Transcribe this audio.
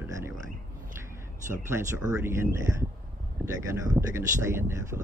Anyway. So the plants are already in there. They're gonna stay in there for the